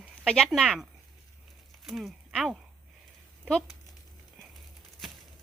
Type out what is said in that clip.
ประหยัดน้ำ เอ้า ทุบ